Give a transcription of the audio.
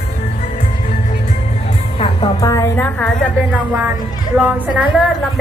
ค่ะต่อไปนะคะจะเป็นรางวัลรองชนะเลิศลำ